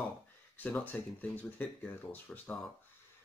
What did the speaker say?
Because they're not taking things with hip girdles for a start.